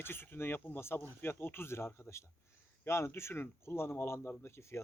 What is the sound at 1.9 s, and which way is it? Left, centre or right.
A man's voice, left.